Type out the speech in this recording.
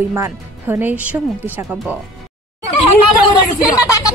Man hwnwi swngmung tisakha bo.